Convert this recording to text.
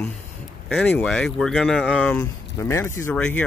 Anyway, we're gonna, the manatees are right here.